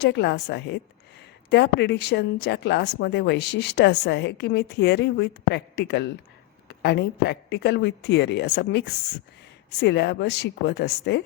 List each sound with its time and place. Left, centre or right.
0.0 s a woman's voice: left